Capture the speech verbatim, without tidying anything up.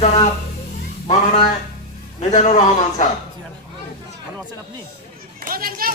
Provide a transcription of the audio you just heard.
জনাব মাওলানা মিজানুর রহমান স্যার। ভালো আছেন আপনি?